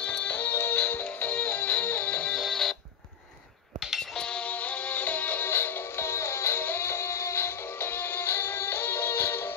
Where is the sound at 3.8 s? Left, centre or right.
Centre.